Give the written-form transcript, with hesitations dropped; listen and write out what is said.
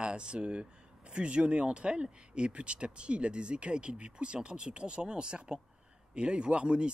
se fusionner entre elles, et petit à petit, il a des écailles qui lui poussent, il est en train de se transformer en serpent. Et là, il voit Harmonie.